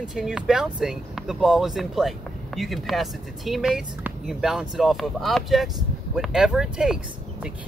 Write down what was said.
Continues bouncing, the ball is in play. You can pass it to teammates, you can bounce it off of objects, whatever it takes to keep.